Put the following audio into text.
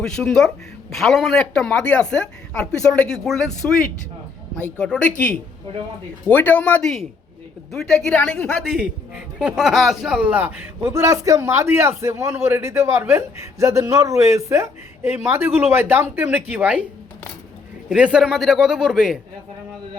খুবই সুন্দর ভালো মানের একটা মাদি আছে। আর পিছনেটা কি গোল্ডেন সুইট? মাই গড, ওটা কি? ওইটাও মাদি। দুইটা কি রানিং মাদি? মাশাল্লাহ বন্ধুরা, আজকে মাদি আছে, মন ভরে নিতে পারবেন যাদের নর রয়েছে। এই মাদিগুলো ভাই দাম কেমনে কি ভাই? রেসারের মাদিটা কত পড়বে?